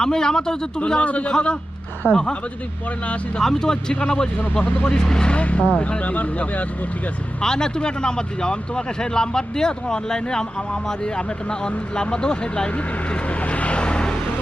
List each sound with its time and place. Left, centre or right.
0.0 s speech: centre
0.9 s speech: left
1.3 s speech: left
2.0 s speech: right
3.4 s speech: centre
4.6 s speech: left
4.9 s speech: centre
5.4 s speech: left
7.4 s speech: centre
11.6 s speech: left
13.2 s vehicle: left